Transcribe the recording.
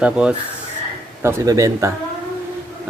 Tapos ibebenta.